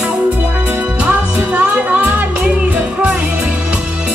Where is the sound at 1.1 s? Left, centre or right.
Right.